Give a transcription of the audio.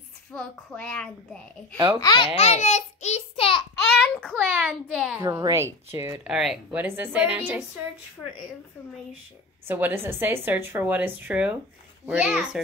For Clan Day. Okay. And it's Easter and Clan Day. Great, Jude. All right. What does it say, Dante? Where do you search for information? So what does it say? Search for what is true? Where do you search?